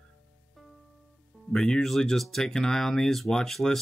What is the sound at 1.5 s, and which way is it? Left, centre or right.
Speech, centre.